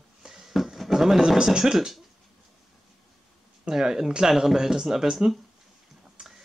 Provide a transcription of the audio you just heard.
Wenn man den so ein bisschen schüttelt, naja, in kleineren Behältnissen am besten,